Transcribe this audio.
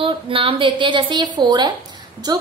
नाम देते हैं, जैसे ये 4 है, जो।